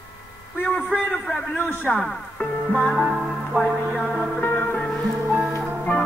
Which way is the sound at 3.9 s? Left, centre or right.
Centre.